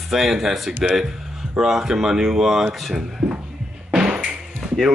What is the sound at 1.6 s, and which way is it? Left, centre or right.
Speech, centre.